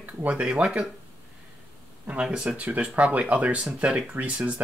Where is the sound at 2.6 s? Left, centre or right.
Right.